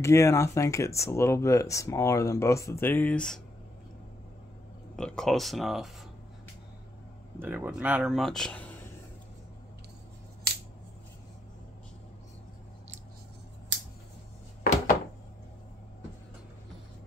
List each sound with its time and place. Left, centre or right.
0.0 s speech: centre
4.9 s speech: centre
7.3 s speech: centre
10.5 s scissors: right